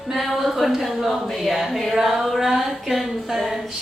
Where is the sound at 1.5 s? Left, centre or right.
Centre.